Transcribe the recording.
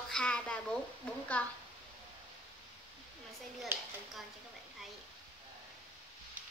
2, 3, 4, 4 con. Mình sẽ đưa lại từng con cho các bạn thấy.